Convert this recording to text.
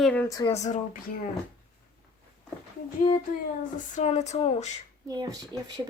Nie wiem, co ja zrobię. Gdzie to jest zasrane coś? Nie, ja w siebie.